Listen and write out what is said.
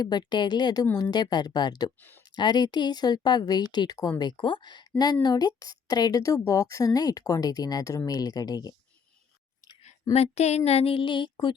ಬಟ್ಟೆ ಆಗಲಿ ಅದು ಮುಂದೆ ಬರಬಾರ್ದು. ಆ ರೀತಿ ಸ್ವಲ್ಪ ವೆಯ್ಟ್ ಇಟ್ಕೊಬೇಕು. ನಾನು ನೋಡಿ ಥ್ರೆಡ್ದು ಬಾಕ್ಸನ್ನು ಇಟ್ಕೊಂಡಿದ್ದೀನಿ ಅದ್ರ ಮೇಲ್ಗಡೆಗೆ. ಮತ್ತು ನಾನಿಲ್ಲಿ.